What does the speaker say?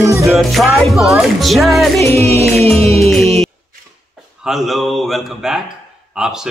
The Tripod Journey. Hello, welcome back. आप।